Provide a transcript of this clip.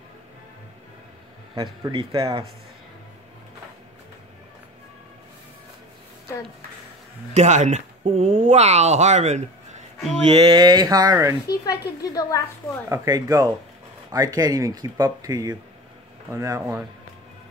That's pretty fast. Done. Done. Wow, Harmon. Yay, Harmon. See if I can do the last one. Okay, go. I can't even keep up to you on that one.